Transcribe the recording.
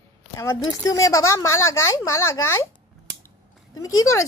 আমার দুষ্টু মেয়ে বাবা, মালা গাই, মালা গাই। তুমি কি করেছো?